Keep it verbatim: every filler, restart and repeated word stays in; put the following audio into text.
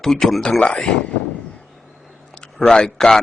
ธุชนทั้งหลาย รายการ